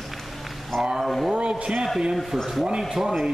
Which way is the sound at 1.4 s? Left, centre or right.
Right.